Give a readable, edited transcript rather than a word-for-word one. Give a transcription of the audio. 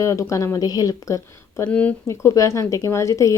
दुकानामध्ये हेल्प कर. पण मी खूप वेळा सांगते की मला जिथे.